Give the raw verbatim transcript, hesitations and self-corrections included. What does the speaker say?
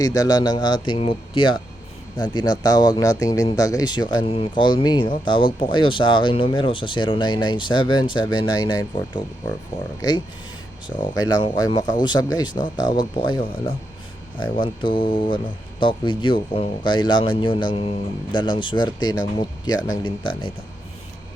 Dala ng ating mutya na tinatawag nating linta, guys, you can call me, no? Tawag po kayo sa aking numero sa zero nine nine seven, seven nine nine, four two four four, okay? So kailangan ko kayo makausap, guys, no? Tawag po kayo, ano? I want to ano, talk with you kung kailangan nyo ng dalang swerte ng mutya ng linta na ito.